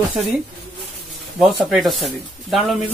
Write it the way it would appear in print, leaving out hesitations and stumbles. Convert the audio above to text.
వస్తుంది, blouse separate వస్తుంది. దాంట్లో మీకు.